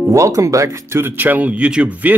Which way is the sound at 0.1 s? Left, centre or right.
Right.